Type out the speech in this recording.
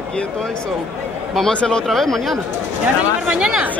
Aquí estoy, so vamos a hacerlo otra vez mañana. ¿Te vas a animar mañana?